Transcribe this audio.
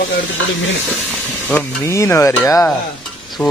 எடுத்து போட்டு மீன். ஓ, மீன் வேறையா?